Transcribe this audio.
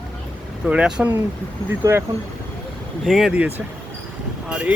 তো রেশন দিত, এখন ভেঙে দিয়েছে। আর এই